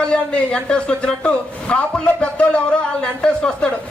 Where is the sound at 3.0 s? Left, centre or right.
Centre.